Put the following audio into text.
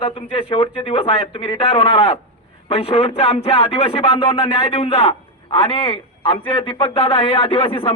तुमचे शेवटचे दिवस आहेत, तुम्ही रिटायर होणार आहात, पण शेवटच्या आमच्या आदिवासी बांधवांना न्याय देऊन जा. आणि आमचे दीपक दादा हे आदिवासी.